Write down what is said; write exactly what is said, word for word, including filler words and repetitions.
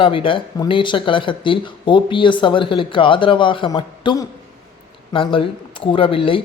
திராவிட முன்னேற்றக் கழகத்தில் ஓபிஎஸ் அவர்களுக்கு ஆதரவாக மட்டும் நாங்கள் கூறவில்லை.